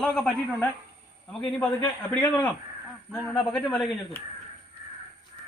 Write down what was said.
വെള്ളമൊക്കെ പറ്റിയിട്ടുണ്ട്. നമുക്ക് ഇനി പതുക്കെ പിടിക്കാൻ തുടങ്ങാം. എന്നാ ബക്കറ്റും വല കഴിഞ്ഞെടുത്തു.